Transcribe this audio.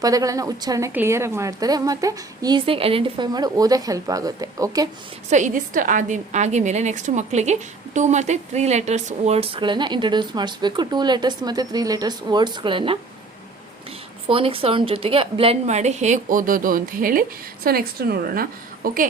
ಪದಗಳನ್ನು ಉಚ್ಚಾರಣೆ ಕ್ಲಿಯರಾಗಿ ಮಾಡ್ತಾರೆ ಮತ್ತು ಈಸಿಯಾಗಿ ಐಡೆಂಟಿಫೈ ಮಾಡಿ ಓದೋಕ್ಕೆ ಹೆಲ್ಪ್ ಆಗುತ್ತೆ. ಓಕೆ, ಸೊ ಇದಿಷ್ಟು ಆಗಿ ಮೇಲೆ ನೆಕ್ಸ್ಟ್ ಮಕ್ಕಳಿಗೆ ಟೂ ಮತ್ತು ತ್ರೀ ಲೆಟರ್ಸ್ ವರ್ಡ್ಸ್ಗಳನ್ನು ಇಂಟ್ರೊಡ್ಯೂಸ್ ಮಾಡಿಸ್ಬೇಕು. ಟೂ ಲೆಟರ್ಸ್ ಮತ್ತು ತ್ರೀ ಲೆಟರ್ಸ್ ವರ್ಡ್ಸ್ಗಳನ್ನು ಫೋನಿಕ್ ಸೌಂಡ್ ಜೊತೆಗೆ ಬ್ಲೆಂಡ್ ಮಾಡಿ ಹೇಗೆ ಓದೋದು ಅಂತ ಹೇಳಿ. ಸೊ ನೆಕ್ಸ್ಟ್ ನೋಡೋಣ. ಓಕೆ.